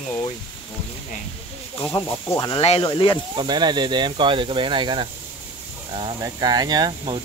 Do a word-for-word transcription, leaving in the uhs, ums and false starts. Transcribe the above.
Ngồi, ngồi như thế này. Con không bóp cổ hắn là le lưỡi liền. Con bé này để để em coi được cái bé này cái nào. Đó, bé cái nhá, màu.